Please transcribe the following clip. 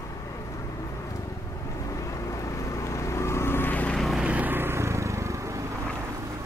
(no speech)